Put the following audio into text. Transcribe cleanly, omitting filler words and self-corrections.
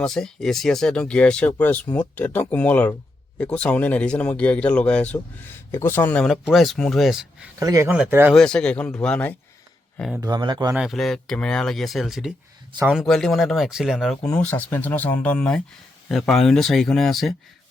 আছে, AC আছে, একদম গিয়াৰ চিয়াৰ পূৰা স্মুথ, একদম কোমল আৰু একো চাউণ্ডে নাই। দেখিছেনে, মই গিয়াৰকেইটা লগাই আছোঁ, একো চাউণ্ড নাই, মানে পূৰা স্মুথ হৈ আছে। খালি গাড়ীখন লেতেৰা হৈ আছে, গাড়ীখন ধোৱা নাই, ধোৱা মেলা কৰা নাই। এইফালে কেমেৰা লাগি আছে, LCD। Sound quality মানে একদম এক্সিলেণ্ট আৰু কোনো ছাছপেনশ্যনৰ চাউণ্ড টাউণ্ড নাই। পাৱাৰ উইণ্ড' চাৰিখনে আছে।